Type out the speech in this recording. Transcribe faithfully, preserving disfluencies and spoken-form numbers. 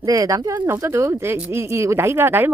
네, 남편 없어도 이제 이, 이 나이가 나이.